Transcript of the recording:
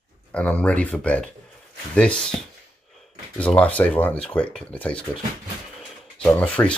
And I'm ready for bed. This is a lifesaver and it's quick and it tastes good. So I'm going to freeze.